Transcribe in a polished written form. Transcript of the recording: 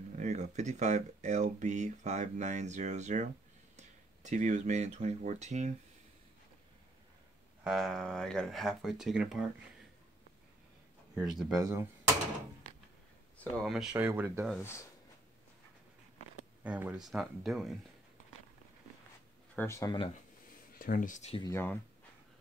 There you go, 55LB5900. TV was made in 2014. I got it halfway taken apart. Here's the bezel. So I'm going to show you what it does and what it's not doing. First, I'm going to turn this TV on.